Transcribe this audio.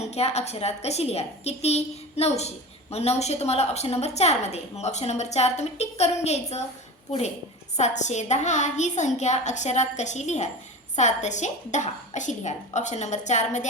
संख्या अक्षरात कशी लिहाल? किती? 900. मग 900 तुम्हाला ऑप्शन नंबर 4मध्ये. मग ऑप्शन नंबर 4 तुम्ही टिक करून घ्यायचं. पुढे 710 ही संख्या अक्षरात कशी लिहाल? 710 अशी लिहाल. Option number 4मध्ये.